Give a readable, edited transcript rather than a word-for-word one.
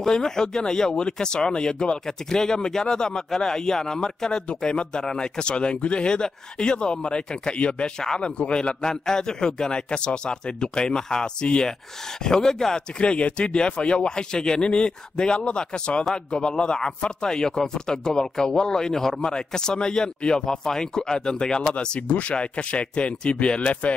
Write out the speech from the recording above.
Duqeymo xooggan ayaa weli ka soconaya gobolka Tigreega. Magaalada Maqale ayaana mar kale duqeymo daran ay ka socdaan gudaheeda, iyadoo Maraykanka iyo beesha caalamku qayladhaan aad u xooggan ay ka soo saartay duqeymahaasi. Xogaga Tigreega ee TDF ayaa waxay sheegeen in dagaalada ka socda gobolada Canfarta iyo koonfurta gobolka Wallo in horumar ay ka sameeyeen, iyo faahfaahin ku aadan dagaaladaasi guusha ay ka sheegteen TPLF.